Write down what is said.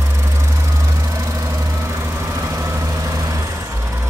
(no speech)